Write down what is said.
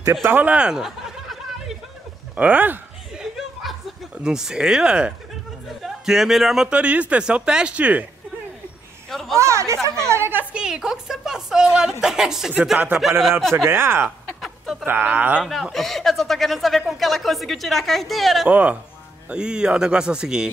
O tempo tá rolando. Hã? O que eu faço? Não sei, ué. Quem é melhor motorista? Esse é o teste. Eu não vou saber. Deixa eu falar um negócio aqui. Como que você passou lá no teste? Você tá atrapalhando ela pra você ganhar? Tô atrapalhando ninguém, não. Eu só tô querendo saber como que ela conseguiu tirar a carteira. Ó, ih, ó, o negócio é o seguinte.